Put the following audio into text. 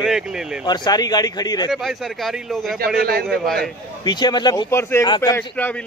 Break ले ले और सारी गाड़ी खड़ी रहती। अरे भाई सरकारी लोग हैं, बड़े लोग हैं भाई। पीछे मतलब ऊपर से 1 रुपया एक्स्ट्रा भी।